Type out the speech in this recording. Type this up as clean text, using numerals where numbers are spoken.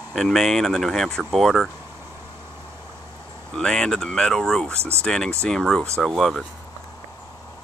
In Maine on the New Hampshire border. Land of the metal roofs and standing seam roofs. I love it.